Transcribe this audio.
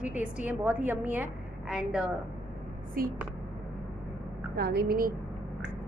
ही tasty है, बहुत ही yummy है। एंड सी कहाँ गई मिनी?